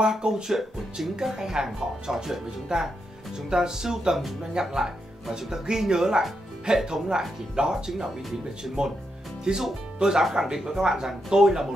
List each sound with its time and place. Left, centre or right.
0.0 s speech: centre